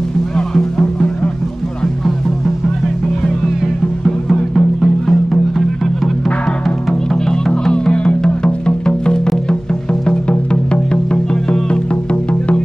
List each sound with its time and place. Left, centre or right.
4.0 s music: centre
7.2 s music: centre
7.7 s music: left